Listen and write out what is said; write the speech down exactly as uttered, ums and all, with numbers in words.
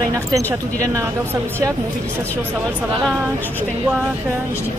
Orain arte entxatu diren gauza guztiak, mobilizazio zabal-zabalak, sustengoak, institu.